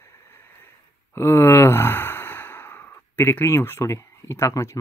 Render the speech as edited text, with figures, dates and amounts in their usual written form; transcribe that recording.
Переклинил, что ли, и так натянул.